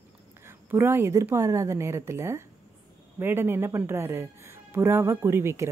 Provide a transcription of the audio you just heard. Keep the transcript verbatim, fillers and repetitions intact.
புறா எதிர்பாராத நேரத்தில் வேடன் என்ன பண்ணுறாரு? புறாவை குறி வைக்கிறார்.